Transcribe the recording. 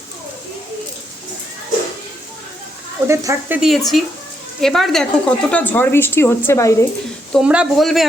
ওদের থাকতে দিয়েছি। এবার দেখো কতটা ঝড় বৃষ্টি হচ্ছে বাইরে। তোমরা বলবে।